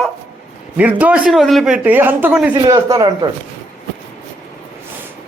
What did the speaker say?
నిర్దోషిని వదిలిపెట్టి హంతకుడిని సిలువేస్తాను అంటాడు.